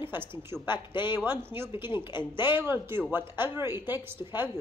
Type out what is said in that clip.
Manifesting you back. They want new beginning and they will do whatever it takes to have you.